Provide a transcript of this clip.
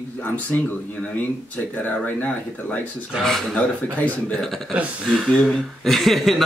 I'm single, you know what I mean? Check that out right now. Hit the like, subscribe, and notification bell. You feel me?